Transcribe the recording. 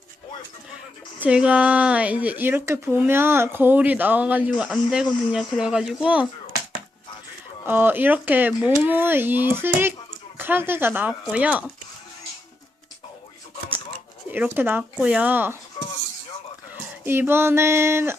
제가 이제 이렇게 보면 거울이 나와가지고 안 되거든요. 그래가지고 이렇게 모모 이 슬릭 카드가 나왔고요. 이렇게 나왔고요. 이번엔